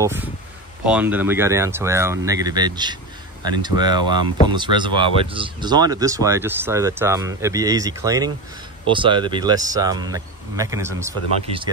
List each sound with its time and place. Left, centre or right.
0.0 s speech: centre